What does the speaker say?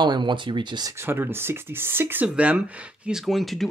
And once he reaches 666 of them, he's going to do